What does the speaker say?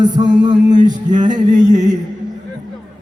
Sallanmış geliyi.